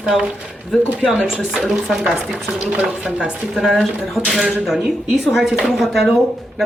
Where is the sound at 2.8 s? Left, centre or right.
Right.